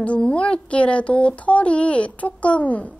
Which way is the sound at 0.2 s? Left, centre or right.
Left.